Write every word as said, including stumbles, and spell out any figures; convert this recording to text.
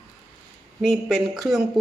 นี่เป็นเครื่องปรุง